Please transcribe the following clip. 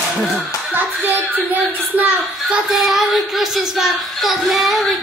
Laat weten nergens nou. Wat de Merry Christmas nou. Dat Merry.